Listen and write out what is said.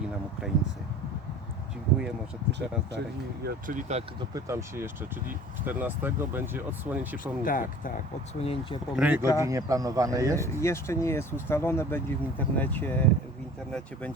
Nam Ukraińcy. Dziękuję, może ty teraz, Darek. Czyli tak dopytam się jeszcze, czyli 14 będzie odsłonięcie pomnika. Tak, odsłonięcie W której pomnika. godzinie planowane jest? Jeszcze nie jest ustalone, będzie w internecie będzie.